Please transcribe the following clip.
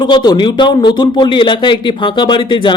অন্তর্গত নিউটাউন নতুনপল্লী এলাকায় একটি ফাঁকা বাড়িতে।